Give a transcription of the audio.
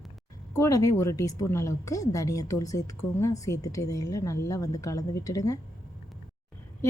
கூடவே 1 டீஸ்பூன் அளவுக்கு தனியாத்தூள் சேர்த்துக்கோங்க. சேர்த்துட்டு இதையெல்லாம் நல்லா வந்து கலந்து விட்டுடுங்க.